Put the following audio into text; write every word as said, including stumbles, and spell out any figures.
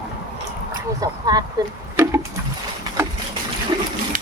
ให้สัมภาษณ์เพิ่น.